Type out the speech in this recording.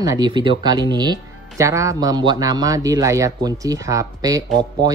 Nah, di video kali ini cara membuat nama di layar kunci HP Oppo.